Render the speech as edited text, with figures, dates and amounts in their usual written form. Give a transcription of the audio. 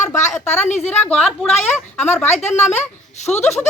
তারা নিজেরা ঘর পুড়াইয়ে আমার ভাইদের নামে শুধু শুধু।